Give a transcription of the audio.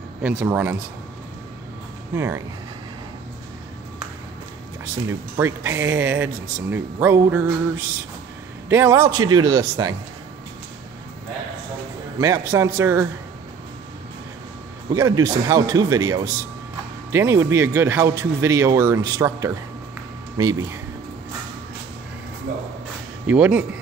And some run-ins. All right. Got some new brake pads and some new rotors. Dan, what else you do to this thing? Map sensor. Map sensor. We got to do some how-to videos. Danny would be a good how-to video or instructor. Maybe. No. You wouldn't?